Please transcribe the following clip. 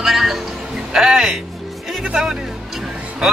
Hey, ini ketawa dia.